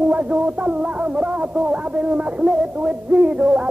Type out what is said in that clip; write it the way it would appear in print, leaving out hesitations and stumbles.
وطلق مراته قبل ما خلقت وتزيده.